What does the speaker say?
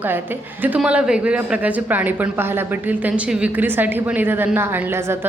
काय ते. इथे तुम्हाला वेगवेगळ्या प्रकारचे प्राणी पण पाहायला भेटतील. त्यांची विक्रीसाठी पण इथे त्यांना आणल्या जातं.